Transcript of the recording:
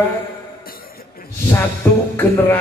Satu generasi.